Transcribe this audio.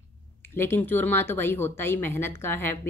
लेकिन चूरमा तो भाई होता ही मेहनत का है।